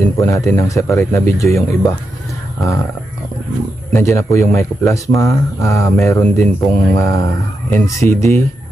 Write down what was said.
Din po natin ng separate na video yung iba. Nandiyan na po yung mycoplasma, meron din pong NCD.